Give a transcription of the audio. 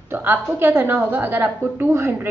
तो आपको क्या करना होगा, अगर आपको 200